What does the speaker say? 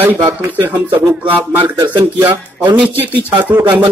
बातों से हम सबों का मार्गदर्शन किया और निश्चित ही छात्रों का मन।